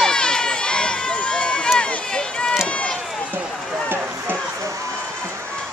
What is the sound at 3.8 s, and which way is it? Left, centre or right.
Run, right.